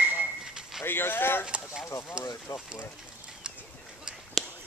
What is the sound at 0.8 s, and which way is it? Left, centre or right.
Speech, left.